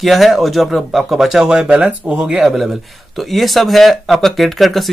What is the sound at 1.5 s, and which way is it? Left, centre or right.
Speech, centre.